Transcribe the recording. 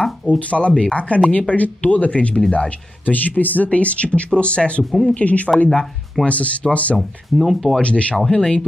A ou tu fala B. A academia perde toda a credibilidade. Então a gente precisa ter esse tipo de processo. Como que a gente vai lidar com essa situação? Não pode deixar o relento.